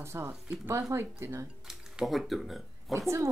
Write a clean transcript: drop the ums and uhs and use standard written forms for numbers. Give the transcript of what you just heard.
さ、いっぱい入ってない？あ、入ってるね。いつも。